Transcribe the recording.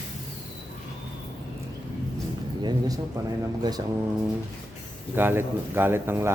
Yan guys, oh, panay naman guys ang galit galit ng.